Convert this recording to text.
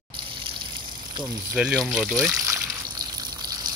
Потом зальем водой.